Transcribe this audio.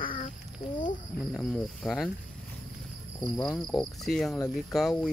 Aku menemukan kumbang koksi yang lagi kawin.